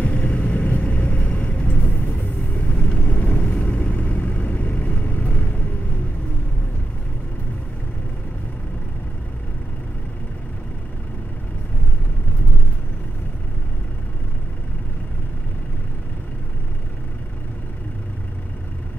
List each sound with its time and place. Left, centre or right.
0.0 s vehicle: left